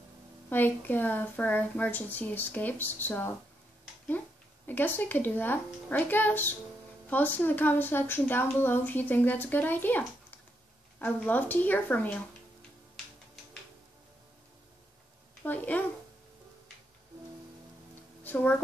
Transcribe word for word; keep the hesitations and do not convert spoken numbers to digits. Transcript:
Like, uh, for emergency escapes, so, yeah, I guess I could do that. Right, guys? Post in the comment section down below if you think that's a good idea. I would love to hear from you. But, yeah. So we're